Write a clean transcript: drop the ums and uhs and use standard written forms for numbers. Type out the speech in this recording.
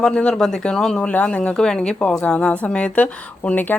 പറഞ്ഞ് നിർബന്ധിക്കണമൊന്നുമില്ല, നിങ്ങൾക്ക് വേണമെങ്കിൽ പോകാമെന്ന്. ആ സമയത്ത് ഉണ്ണിക്കാൻ.